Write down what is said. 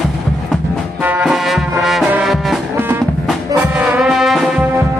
(no speech)